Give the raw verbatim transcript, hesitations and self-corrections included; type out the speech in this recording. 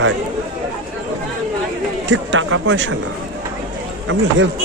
ঠিক টাকা পয়সা না, আপনি হেল্প।